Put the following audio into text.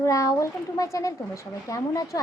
Welcome to my channel. তোমরা সবাই কেমন আছো?